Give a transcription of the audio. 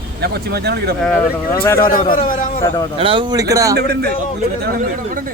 ഞാൻ കൊച്ചിമച്ചാനെ വിളിക്കണം. വേണ്ട, വേണ്ട, വേണ്ട, വേണ്ട, വേണ്ട. എടാ, വിളിക്കടാ. ഇവിടെ ഉണ്ട്.